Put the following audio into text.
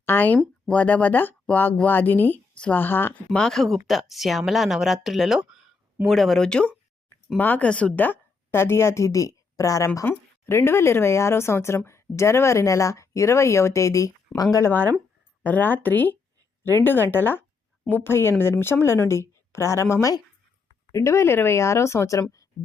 ఐం వద వద వాగ్వాదిని స్వాహ. మాఘగుప్త శ్యామలా నవరాత్రులలో మూడవ రోజు మాఘశుద్ధ తదియా తిథి ప్రారంభం. 2026వ సంవత్సరం జనవరి నెల 20వ తేదీ మంగళవారం రాత్రి 2:38 నుండి ప్రారంభమై 2026వ సంవత్సరం.